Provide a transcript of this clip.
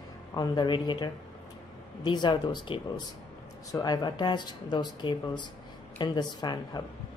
on the radiator. These are those cables. So I've attached those cables in this fan hub.